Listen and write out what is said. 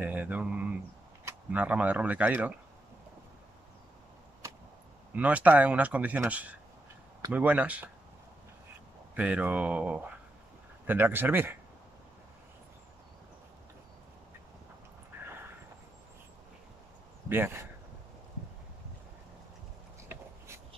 De una rama de roble caído. No está en unas condiciones muy buenas, pero tendrá que servir. Bien.